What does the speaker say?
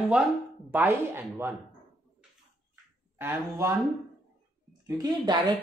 M1 by N1, M1 क्योंकि direct.